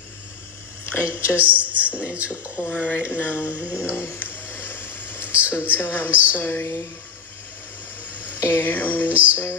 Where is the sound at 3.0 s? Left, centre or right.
Left.